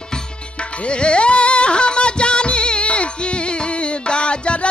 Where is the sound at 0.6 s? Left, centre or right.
Left.